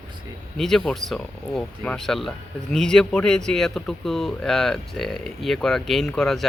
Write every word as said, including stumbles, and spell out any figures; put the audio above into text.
পড়ছি। নিজে পড়ছো? ও মাশাল্লাহ। নিজে পড়ে যে এতটুকু আহ, যে ইয়ে করা, গেইন করা যায়।